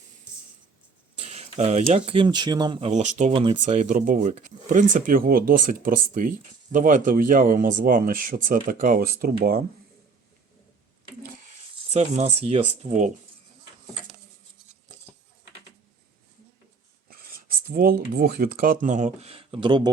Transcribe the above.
Яким чином влаштований цей дробовик? Принцип його досить простий. Давайте уявимо з вами, що це така ось труба. Це в нас є ствол. Ствол двохвідкатного дробовика.